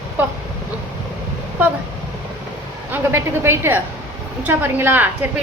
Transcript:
போ, போங்க. அங்கே பெட்டுக்கு போயிட்டு உச்சா போகிறீங்களா? சரி போய்.